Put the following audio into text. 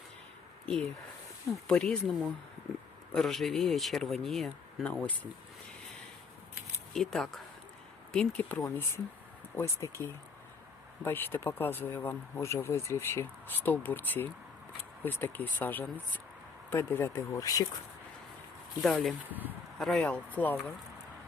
І, ну, по-різному рожевіє, червоніє на осінь. І так, Пінкі Промісі, ось такий. Бачите, показую вам уже визрівші стовбурці. Ось такий сажанець, П9 горщик. Далі Royal Flower.